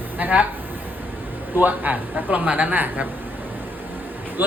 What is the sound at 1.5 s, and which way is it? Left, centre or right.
Speech, right.